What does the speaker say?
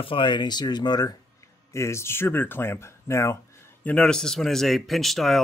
An Eseries motor is distributor clamp. Now, you'll notice this one is a pinch style.